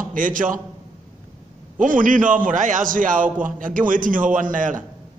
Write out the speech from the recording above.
Na ịchọọ ụmụ niile ọ mụrụ anyị azụ ya akwụkwọ na gị nwee tinye ha ₦1.